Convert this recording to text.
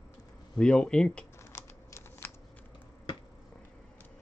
Leo Inc.